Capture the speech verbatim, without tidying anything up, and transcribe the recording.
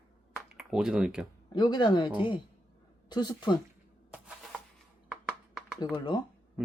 어디다 넣을게요? 여기다 넣어야지. 두 스푼. 이걸로.